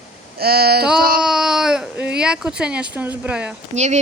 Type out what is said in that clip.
To jak oceniasz tą zbroję? Nie wiem.